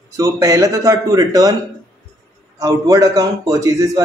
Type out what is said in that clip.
सो पहला तो था to return outward account purchases.